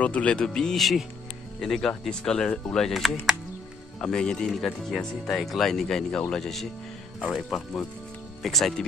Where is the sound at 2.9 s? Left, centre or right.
Centre.